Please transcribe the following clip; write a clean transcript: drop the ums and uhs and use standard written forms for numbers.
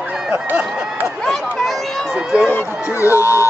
Run, Mario! He said, get over 200.